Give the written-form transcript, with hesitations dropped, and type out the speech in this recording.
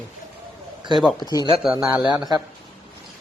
เคยบอกไปทีแล้วแต่นานแล้วนะครับ